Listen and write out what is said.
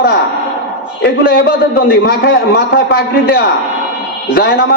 এগুলো ইবাদত বন্দি, মাথায় পাগড়ি দেয়া, জায়নামাজ।